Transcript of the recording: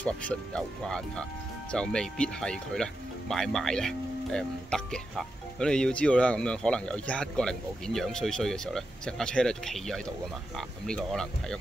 Disruption 有關嚇，就未必係佢咧買賣咧唔得嘅嚇。咁你要知道啦，咁樣可能有一個零部件樣衰衰嘅時候咧，成架車咧就企咗喺度噶嘛嚇。咁呢個可能係一